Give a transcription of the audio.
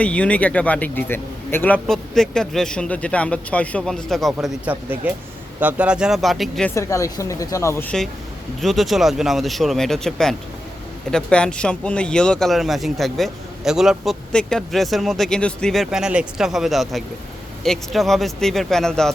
Unique একটা batik design. এগুলো প্রত্যেকটা ড্রেস সুন্দর, যেটা আমরা 650 টাকা অফারে দিচ্ছি আপনাদেরকে। তো আপনারা যারা বাটিক ড্রেসের কালেকশন নিতে চান, অবশ্যই দ্রুত চলে আসবেন আমাদের শোরুমে। এটা হচ্ছে প্যান্ট, এটা প্যান্ট সম্পূর্ণ ইয়েলো কালারের ম্যাচিং থাকবে। এগুলোর প্রত্যেকটা ড্রেসের মধ্যে কিন্তু স্লিভের প্যানেল এক্সট্রাভাবে দেওয়া থাকবে, এক্সট্রাভাবে স্লিভের প্যানেল দেওয়া।